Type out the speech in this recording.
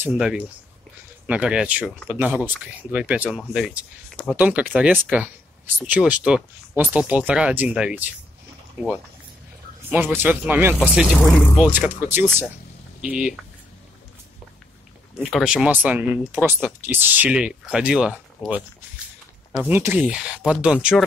Он давил на горячую, под нагрузкой, 2,5 он мог давить. Потом как-то резко случилось, что он стал 1,5-1 давить. Вот. Может быть, в этот момент последний какой-нибудь болтик открутился, и, короче, масло не просто из щелей ходило. Вот. А внутри поддон черный.